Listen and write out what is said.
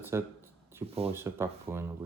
Це типу ось отак повинно бути.